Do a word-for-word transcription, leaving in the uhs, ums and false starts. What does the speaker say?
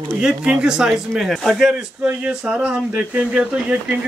ये king size में है। अगर इसको ये सारा हम देखेंगे तो ये किंग।